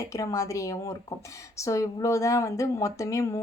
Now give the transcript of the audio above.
தைக்கிற மாதிரியாகவும் இருக்கும். ஸோ இவ்வளோ தான் வந்து மொத்தமே.